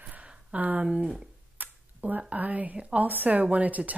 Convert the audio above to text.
I also wanted to